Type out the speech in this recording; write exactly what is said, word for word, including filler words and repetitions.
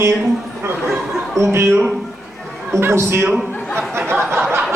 Убил, укусил.